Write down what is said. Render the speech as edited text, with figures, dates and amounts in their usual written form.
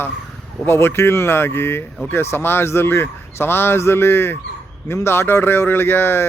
ಒಬ್ಬ ವಕೀಲನಾಗಿ, ಓಕೆ, ಸಮಾಜದಲ್ಲಿ ನಿಮ್ಮದು ಆಟೋ ಡ್ರೈವರ್ಗಳಿಗೆ.